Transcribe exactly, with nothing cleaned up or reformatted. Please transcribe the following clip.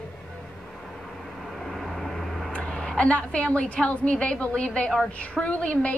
And that family tells me they believe they are truly making.